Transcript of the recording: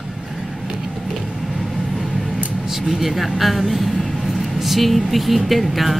しびれラーメン、しびれラ。